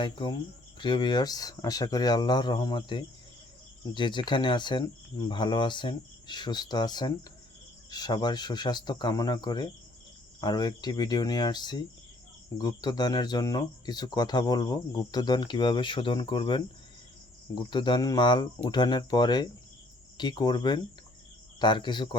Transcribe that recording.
আলাইকুম প্রিয় ভিউয়ার্স, আশা করি আল্লাহর রহমতে যে যেখানে আছেন ভালো আছেন, সুস্থ আছেন। সবার সুস্বাস্থ্য কামনা করে আরও একটি ভিডিও নিয়ে আসছি। গুপ্তদানের জন্য কিছু কথা বলবো। গুপ্তধন কিভাবে শোধন করবেন, গুপ্তধন মাল উঠানোর পরে কি করবেন তার কিছু।